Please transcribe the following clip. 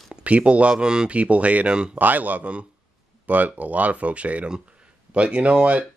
People love him, people hate him. I love him, but a lot of folks hate him. But you know what?